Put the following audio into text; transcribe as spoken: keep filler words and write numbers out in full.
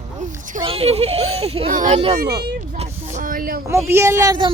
Ağlama. Ağlama. Ama bir yerlerden.